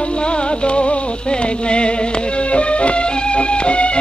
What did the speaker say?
Дотегнеш.